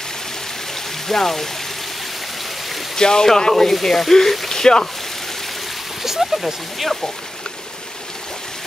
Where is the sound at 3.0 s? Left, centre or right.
Left.